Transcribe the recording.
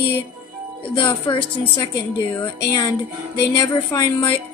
the first and second do, and they never find